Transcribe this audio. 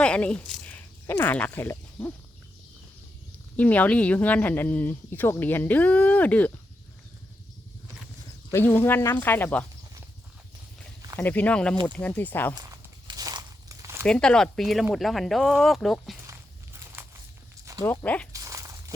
ยอันนี้ ก็น่ารักเลย อีเหมียวลี่อยู่เฮือนหันอันอีโชคดีหันดื้อดื้อ ไปอยู่เฮือนน้ำใครล่ะบ่ อันนี้พี่น้องละมุดเฮือนพี่สาว เป็นตลอดปีละมุดแล้วหันดกดก ดกเลย